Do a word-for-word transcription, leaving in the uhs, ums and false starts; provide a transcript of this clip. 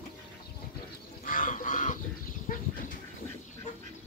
(no speech)